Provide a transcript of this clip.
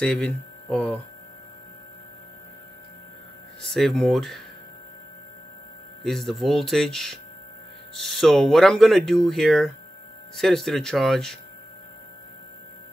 Saving or save mode. This is the voltage. So what I'm gonna do here, set it to the charge.